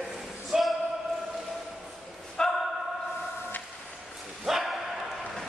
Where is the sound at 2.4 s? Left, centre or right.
Centre.